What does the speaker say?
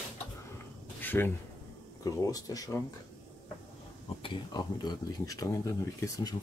Schön groß der Schrank. Okay, auch mit ordentlichen Stangen drin, habe ich gestern schon.